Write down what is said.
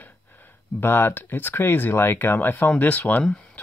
But it's crazy. Like, I found this one.